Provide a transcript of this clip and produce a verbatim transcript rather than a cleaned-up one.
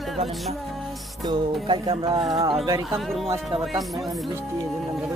জানেন না। তো কালকে আমরা গাড়ি কাম করবো, আজকে আবার কাম নাই, মানে বৃষ্টি, এই জন্য আমরা।